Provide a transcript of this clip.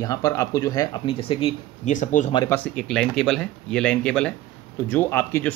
यहाँ पर आपको जो है अपनी, जैसे कि ये सपोज हमारे पास एक लाइन केबल है, ये लाइन केबल है, तो जो आपकी जो